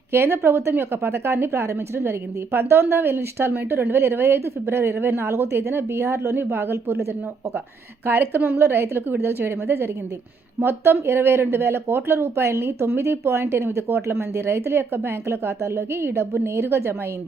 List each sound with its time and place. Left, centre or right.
0.1 s a woman's voice: right
8.0 s a woman's voice: right
10.6 s speech: right